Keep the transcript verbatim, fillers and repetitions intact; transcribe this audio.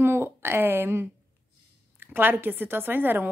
É, claro que as situações eram